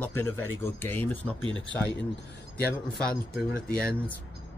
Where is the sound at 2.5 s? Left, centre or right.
Left.